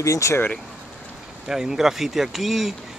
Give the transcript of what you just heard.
Bien chévere. Hay un grafiti aquí.